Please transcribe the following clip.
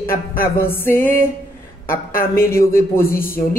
Ap avanse, ap amelyore pozisyon li.